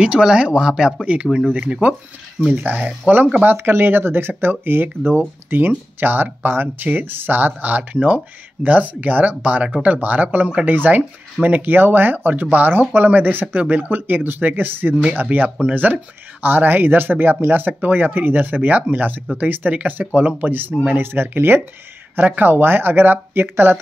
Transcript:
बीच वाला है वहाँ पे आपको एक विंडो देखने को मिलता है। कॉलम का बात कर लिया जाए तो देख सकते हो 1 2 3 4 5 6 7 8 9 10 11 12, टोटल 12 कॉलम का डिज़ाइन मैंने किया हुआ है। और जो 12 कॉलम है देख सकते हो बिल्कुल एक दूसरे के सीध में अभी आपको नज़र आ रहा है। इधर से भी आप मिला सकते हो या फिर इधर से भी आप मिला सकते हो। तो इस तरीके से कॉलम पोजीशनिंग मैंने इस घर के लिए रखा हुआ है। अगर आप एक तला